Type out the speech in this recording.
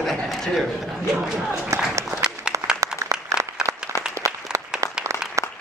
Cheers.